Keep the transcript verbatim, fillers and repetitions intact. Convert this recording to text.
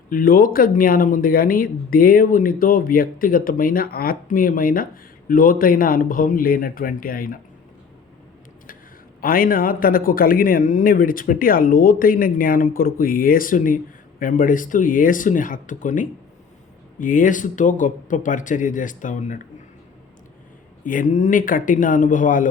లోక జ్ఞానం ఉంది కానీ దేవునితో వ్యక్తిగతమైన ఆత్మీయమైన లోతైన అనుభవం లేనటువంటి ఆయన. ఆయన తనకు కలిగిన అన్ని విడిచిపెట్టి ఆ లోతైన జ్ఞానం కొరకు యేసుని వెంబడిస్తూ, యేసుని హత్తుకొని యేసుతో గొప్ప పరిచర్య చేస్తూ ఉన్నాడు. ఎన్ని కఠిన అనుభవాలు.